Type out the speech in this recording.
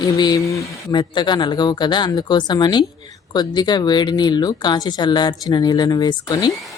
ఇవి మెత్తగా నలగవు కదా, అందుకోసమని కొద్దిగా వేడి నీళ్ళు, కాచి చల్లార్చిన నీళ్ళను వేసుకొని.